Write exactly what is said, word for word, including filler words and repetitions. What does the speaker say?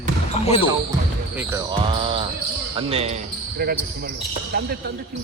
한 번에 해도. 나오고 막 이래요. 그러니까요. 아, 맞네. 그래가지고 주말로 딴데 딴데 팀.